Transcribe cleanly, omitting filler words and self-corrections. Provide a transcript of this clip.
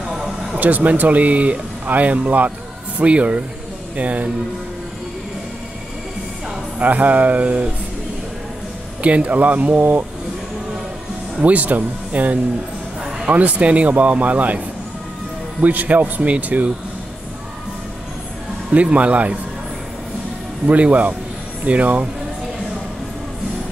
Just mentally, I am a lot freer, and I have gained a lot more wisdom and understanding about my life, which helps me to live my life really well.